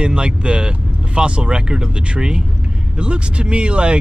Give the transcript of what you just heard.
In like the fossil record of the tree, it looks to me like